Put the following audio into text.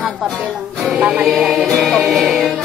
Ang papel ang tanan niya.